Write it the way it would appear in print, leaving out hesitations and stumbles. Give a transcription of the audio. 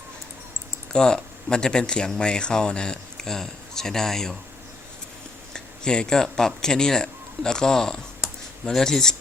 ก็มันจะเป็นเสียงไมค์เข้านะฮะก็ใช้ได้อยู่ โอเคก็ปรับแค่นี้แหละ แล้วก็ มาเลือกที่